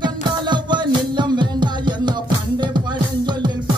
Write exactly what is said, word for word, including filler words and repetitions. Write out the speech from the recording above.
കണ്ടാലവനില്ലം വേണ്ട എന്ന പണ്ടേ പഴഞ്ചൊല്ലിൽ.